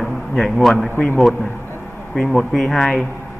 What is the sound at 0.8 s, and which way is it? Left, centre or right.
Speech, left.